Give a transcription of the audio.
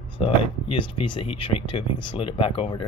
So I used a piece of heat shrink tubing and slid it back over there.